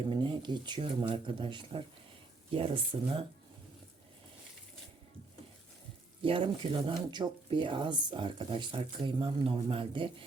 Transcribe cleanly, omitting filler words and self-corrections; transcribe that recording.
Geçiyorum arkadaşlar. Yarısını, yarım kilodan çok bir az arkadaşlar kıymam normalde.